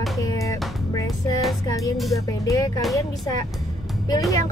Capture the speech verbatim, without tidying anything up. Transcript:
Pakai braces kalian juga pede, kalian bisa pilih yang.